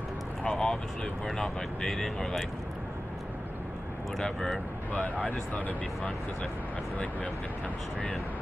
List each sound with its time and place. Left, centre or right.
0.4 s a sound: centre
1.2 s speech: centre
4.2 s speech: centre
5.5 s speech: left